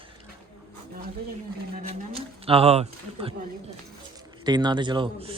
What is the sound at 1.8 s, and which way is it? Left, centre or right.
Speech, centre.